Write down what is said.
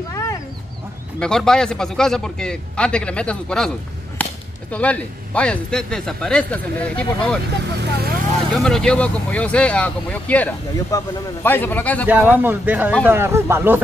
Mejor váyase para su casa porque antes que le meta sus corazos. Esto duele. Váyase usted, desaparezcase de aquí, por favor. Ah, yo me lo llevo como yo sé, como yo quiera. Ya yo, papá, no me Váyase para la casa. Ya vamos, deja de esa resbalosa.